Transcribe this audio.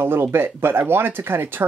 A little bit, but I wanted to kind of turn